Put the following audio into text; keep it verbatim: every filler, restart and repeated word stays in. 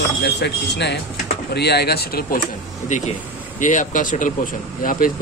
Left side खींचना है और ये आएगा शटल पोर्शन। देखिए ये है आपका शटल पोर्शन। यहाँ पे।